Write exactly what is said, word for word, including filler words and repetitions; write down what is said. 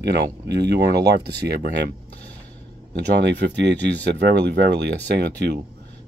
You know, you, you weren't alive to see Abraham. In John eight fifty-eight, Jesus said, Verily, verily, I say unto you,